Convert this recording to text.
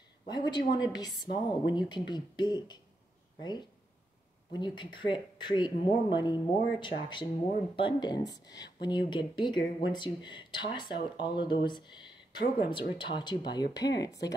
Why would you want to be small when you can be big, right? When you can create more money, more attraction, more abundance, when you get bigger, once you toss out all of those programs that were taught to you by your parents. Like,